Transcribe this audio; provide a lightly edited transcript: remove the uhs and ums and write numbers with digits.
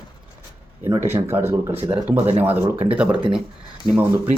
Invitation ಕಾರ್ಡ್ಸ್ಗಳು ಕಳಿಸಿದ್ದಾರೆ. ತುಂಬ ಧನ್ಯವಾದಗಳು. ಖಂಡಿತ ಬರ್ತೀನಿ. ನಿಮ್ಮ ಒಂದು ಪ್ರೀತಿ.